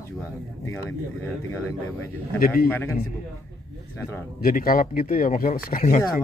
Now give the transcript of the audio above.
Jual, tinggalin BMW aja. Karena kemarin kan sibuk sinetron. Jadi kalap gitu ya maksudnya sekali langsung.